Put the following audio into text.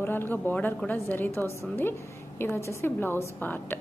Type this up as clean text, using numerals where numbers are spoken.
ఓవరాల్గా బార్డర్ కూడా జరీతో వస్తుంది. ఇది వచ్చేసి బ్లౌజ్ పార్ట్.